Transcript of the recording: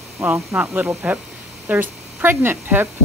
Well, not little Pip. There's pregnant Pip.